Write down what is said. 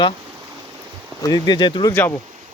এদিক দিয়ে যেটুকু যাবো।